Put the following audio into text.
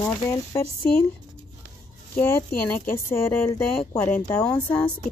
Del Persil, que tiene que ser el de 40 onzas. Y